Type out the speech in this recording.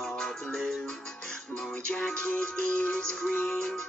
Blue. My jacket is green.